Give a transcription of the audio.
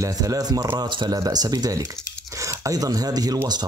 إلى 3 مرات فلا بأس بذلك. أيضا هذه الوصفة.